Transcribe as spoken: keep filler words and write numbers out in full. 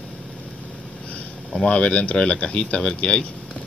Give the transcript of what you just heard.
Vamos a ver dentro de la cajita a ver qué hay.